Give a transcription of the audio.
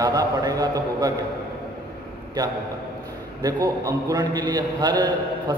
ज़्यादा पड़ेगा तो होगा क्या, क्या होगा? देखो, अंकुरण के लिए हर